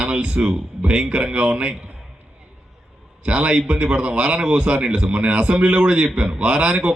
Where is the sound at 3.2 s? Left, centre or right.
Right.